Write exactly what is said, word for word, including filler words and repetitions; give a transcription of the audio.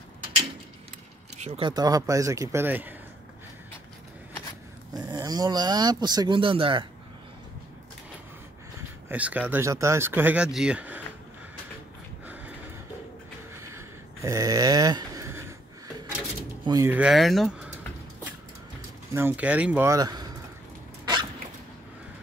Deixa eu catar o rapaz aqui, peraí. Vamos lá pro segundo andar. A escada já tá escorregadia. É. O inverno não quer ir embora.